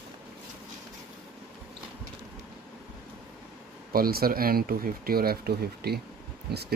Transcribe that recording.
Pulsar N250 और F250 इसकी।